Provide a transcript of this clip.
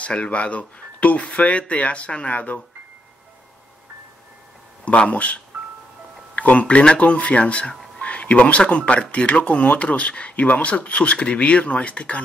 Salvado, tu fe te ha sanado. Vamos, con plena confianza, y vamos a compartirlo con otros y vamos a suscribirnos a este canal.